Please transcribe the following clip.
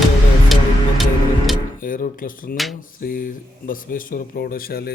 2/2025ರಂದು ಹೇರೂರು ಕ್ಲಸ್ಟರ್ನ ಶ್ರೀ ಬಸವೇಶ್ವರ ಪ್ರೌಢಶಾಲೆ.